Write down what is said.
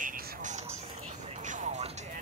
Come on, Dad.